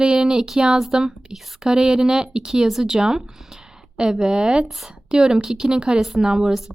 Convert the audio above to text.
Yerine 2 yazdım. X kare yerine 2 yazacağım. Evet. Diyorum ki 2'nin karesinden burası.